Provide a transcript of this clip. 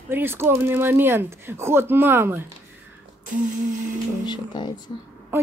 Рискованный момент. Ход мамы. Шатается.